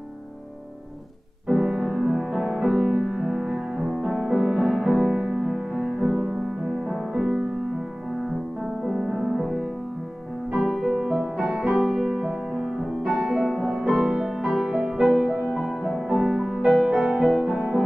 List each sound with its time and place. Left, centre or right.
1.5 s music: centre
6.8 s music: centre
8.8 s music: centre